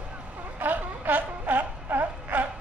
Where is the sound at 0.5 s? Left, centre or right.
Right.